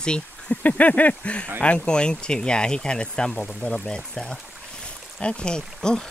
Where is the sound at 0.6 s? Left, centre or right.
Left.